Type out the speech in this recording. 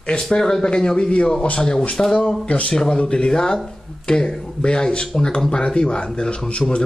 Espero que el pequeño vídeo os haya gustado, que os sirva de utilidad, que veáis una comparativa de los consumos de